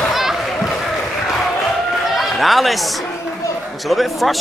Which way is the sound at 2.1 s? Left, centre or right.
Centre.